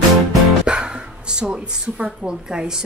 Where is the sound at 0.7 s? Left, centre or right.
Right.